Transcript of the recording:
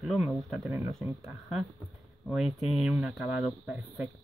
Me gusta tenerlos en caja. O tienen un acabado perfecto.